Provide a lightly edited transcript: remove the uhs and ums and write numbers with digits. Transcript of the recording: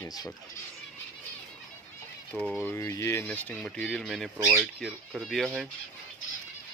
इस वक्त। तो ये नेस्टिंग मटेरियल मैंने प्रोवाइड कर दिया है।